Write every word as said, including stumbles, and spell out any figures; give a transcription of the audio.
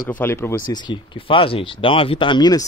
Que eu falei pra vocês que, que faz, gente, dá uma vitamina.